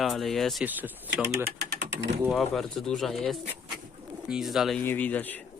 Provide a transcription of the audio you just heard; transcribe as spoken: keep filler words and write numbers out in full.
Ale jest jeszcze ciągle mgła bardzo duża jest. Nic dalej nie widać.